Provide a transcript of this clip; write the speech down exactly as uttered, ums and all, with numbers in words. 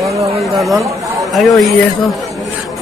Ayo, iya to.